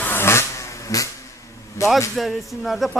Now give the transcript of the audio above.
Daha güzel resimlerde.